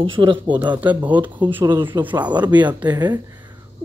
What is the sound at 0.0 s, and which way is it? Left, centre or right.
Speech, right.